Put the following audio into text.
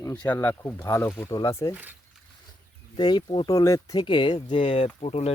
ইনশাল্লাহ খুব ভালো পটল আছে। তো এই পটলের থেকে যে পটলের।